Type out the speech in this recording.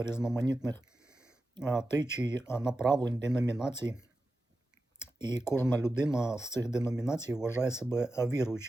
Різноманітних течій, направлень, деномінацій. І кожна людина з цих деномінацій вважає себе віруючим.